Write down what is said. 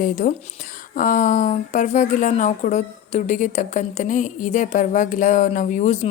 ಇದು. ಪರವಾಗಿಲ್ಲ, ನಾವು ಕೊಡೋ ದುಡ್ಡಿಗೆ ತಕ್ಕಂತೆಯೇ ಇದೆ, ಪರವಾಗಿಲ್ಲ. ನಾವು ಯೂಸ್.